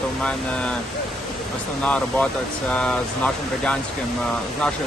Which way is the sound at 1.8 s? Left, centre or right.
Centre.